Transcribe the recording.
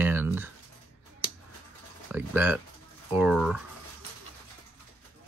Like that, or.